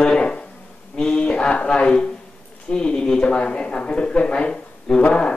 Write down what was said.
เนี่ย มีอะไร ที่ดีๆจะมาแนะนำให้เพื่อนๆไหมหรือว่า